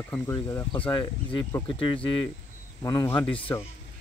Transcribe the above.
কৰি গ'লে সঁচাই যি প্ৰকৃতিৰ যি মনোমোহা দৃশ্য।